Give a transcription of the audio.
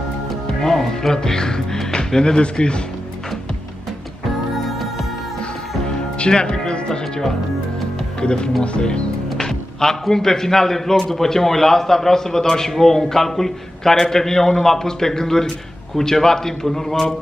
Mamă, frate, e nedescris. Cine ar fi crezut așa ceva? Cât de frumos e. Acum, pe final de vlog, după ce mă uit la asta, vreau să vă dau și vouă un calcul care pe mine unul m-a pus pe gânduri cu ceva timp în urmă.